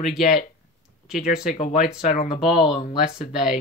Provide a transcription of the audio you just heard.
To get JJ Arcega-Whiteside on the ball unless they.